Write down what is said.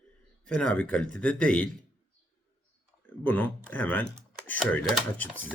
Fena bir kalitede değil. Bunu hemen şöyle açıp size.